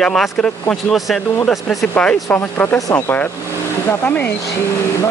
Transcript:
A máscara continua sendo uma das principais formas de proteção, correto? Exatamente.